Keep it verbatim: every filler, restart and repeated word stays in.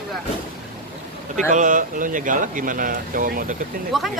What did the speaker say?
Juga. Tapi kalau lo nya galak gimana cowok mau deketin? Gue kan.